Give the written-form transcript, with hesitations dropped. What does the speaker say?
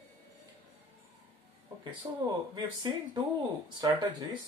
Okay, so we have seen two strategies.